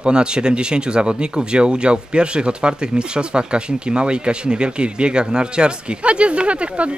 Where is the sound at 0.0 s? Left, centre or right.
Right.